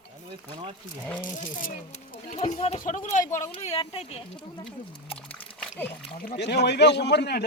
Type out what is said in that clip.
ছোটগুলো ওই বড়গুলো একটাই দিয়ে ছোটগুলো। ওই উপরে।